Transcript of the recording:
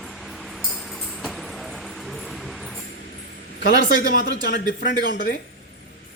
Colours అయితే మాత్రం చాలా డిఫరెంట్గా ఉంటుంది.